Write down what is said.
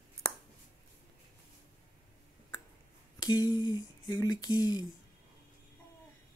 কি এগুলি কি?